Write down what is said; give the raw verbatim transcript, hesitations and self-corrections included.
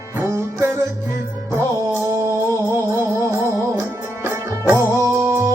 ভূতের কীর্তন। ও।